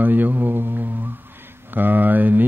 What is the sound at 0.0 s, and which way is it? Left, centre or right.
Mantra, right.